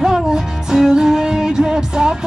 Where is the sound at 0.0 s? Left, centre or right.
Centre.